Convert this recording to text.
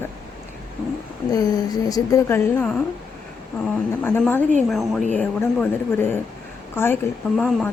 அந்த சித்தர்கள்லாம் அந்த மாதிரி அவங்களுடைய உடம்பு வந்துட்டு ஒரு காயக்கல்பமாக.